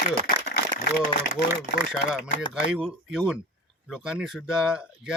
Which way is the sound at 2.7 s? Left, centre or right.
Centre.